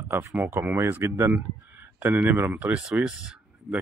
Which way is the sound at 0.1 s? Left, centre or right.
Right.